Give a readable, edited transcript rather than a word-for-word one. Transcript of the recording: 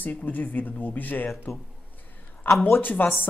Ciclo de vida do objeto, a motivação.